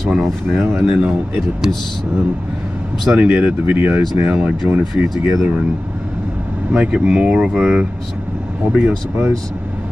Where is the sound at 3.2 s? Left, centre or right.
Right.